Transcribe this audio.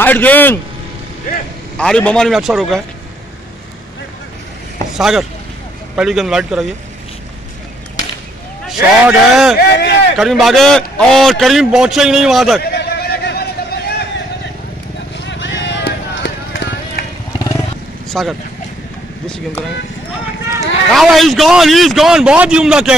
Wide गेंद, आरिफ बमानी ने अच्छा रोका है। सागर पहली गेंद वाइड कराइए। शॉट है, करीम भागे और करीम पहुंचे ही नहीं वहां तक। सागर दूसरी गेंद कराएंगे। हाँ, he's gone, he's gone, बहुत ही उम्दा कैच।